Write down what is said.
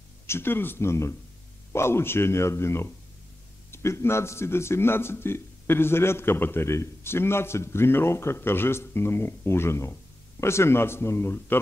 14:00 получение орденов. С 15 до 17 перезарядка батарей. В 17 гримировка к торжественному ужину. 18:00.